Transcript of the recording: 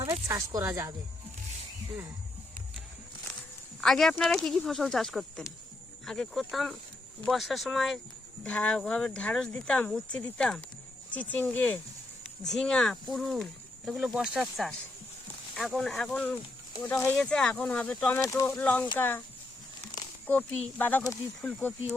চাষ করা যাবে। হ্যাঁ। আগে আপনারা কি কি ফসল চাষ করতেন? আগে করতাম বর্ষার সময় ঢ্যাঁড়স দিতাম, উচ্ছে দিতাম, চিচিঙ্গে, ঝিঙা, পুরুল, এগুলো বর্ষার চাষ। এখন এখন ওটা হয়ে গেছে, এখন হবে টমেটো, লঙ্কা, কপি, বাঁধাকপি, ফুলকপি।